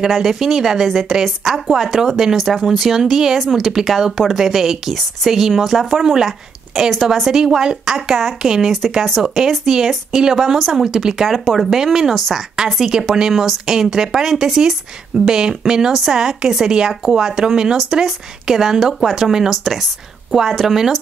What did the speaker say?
Definida desde 3 a 4 de nuestra función 10 multiplicado por d de x. Seguimos la fórmula. Esto va a ser igual a k, que en este caso es 10, y lo vamos a multiplicar por b menos a. Así que ponemos entre paréntesis b menos a, que sería 4 menos 3, quedando 4 menos 3. 4 menos